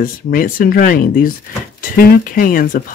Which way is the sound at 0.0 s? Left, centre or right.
Left.